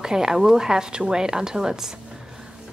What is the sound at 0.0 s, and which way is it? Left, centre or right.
A woman's voice, centre.